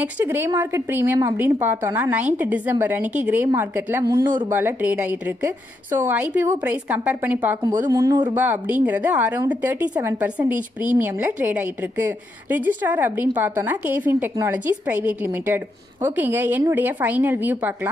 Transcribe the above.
Next grey market premium அப்படின்னு பார்த்தோன்னா 9th December அன்னைக்கு கிரே மார்க்கெட்டில் 300 ரூபாயில் ட்ரேட் ஆகிட்டு இருக்கு. So IPO price compare பண்ணி பார்க்கும்போது 300 ரூபாய் அப்படிங்கிறது அரௌண்ட் 37% ப்ரீமியமில் ட்ரேட் ஆகிட்டு இருக்கு. ரிஜிஸ்ட்ரார் அப்படின்னு பார்த்தோன்னா caffeine technologies private limited. ஓகேங்க, என்னுடைய ஃபைனல் வியூ பார்க்கலாம்.